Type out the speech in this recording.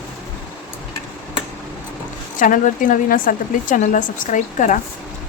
चॅनलवरती नवीन असाल तर प्लीज चॅनलला सबस्क्राईब करा.